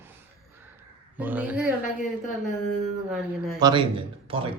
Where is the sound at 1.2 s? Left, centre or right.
Centre.